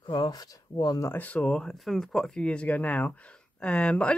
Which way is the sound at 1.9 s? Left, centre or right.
Centre.